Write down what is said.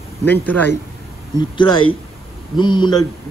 Nañ try, ñu try ñu mun a.